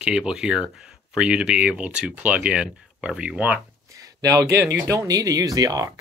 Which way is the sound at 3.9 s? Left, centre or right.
Right.